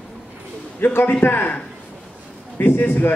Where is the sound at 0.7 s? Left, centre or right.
Left.